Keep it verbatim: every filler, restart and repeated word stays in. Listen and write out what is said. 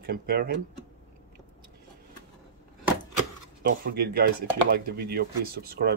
Compare him. Don't forget guys, if you like the video, please subscribe.